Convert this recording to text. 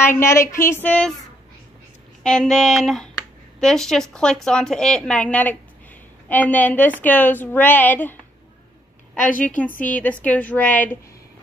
Magnetic pieces, and then this just clicks onto it, magnetic, and then this goes red. As you can see, this goes red.